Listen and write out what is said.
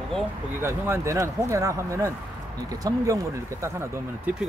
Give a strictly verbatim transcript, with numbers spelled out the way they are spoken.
보고 보기가 흉한 데는 혹여나 하면은 이렇게 첨경물을 이렇게 딱 하나 놓으면 디피가.